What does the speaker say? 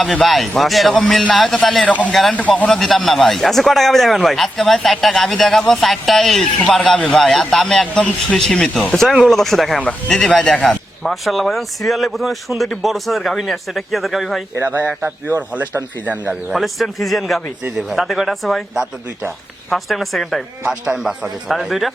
ভাই, যদি এরকম মিল না হয় তো তাহলে এরকম গ্যারান্টি কখনো দিতাম না ভাই। আচ্ছা, কটা গাভি দেখাবেন ভাই? আজকে ভাই চারটা গাভি দেখাবো, চারটাই সুপার গাভি ভাই, আর দামে একদম সীমিত। তো চলেন গুলো দর্শক দেখাই আমরা। দিদি ভাই দেখান। মাশাআল্লাহ ভাইজান, সিরিয়ালে প্রথমে সুন্দর একটি বড় সাইজের গাভি নিয়ে আসছে, এটা কি জাতের গাভি ভাই? এরা ভাই একটা পিওর হলস্টাইন ফ্রিজিয়ান গাভি ভাই। হলস্টাইন ফ্রিজিয়ান গাভি। জি, জি ভাই। দাঁতে কয়টা আছে ভাই? দাঁতে দুইটা। ফার্স্ট টাইম না second time? First time বাচ্চা দিছে। দাঁতে দুইটা।